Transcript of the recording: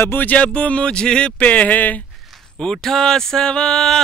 जब जब मुझ पे है उठा सवाल।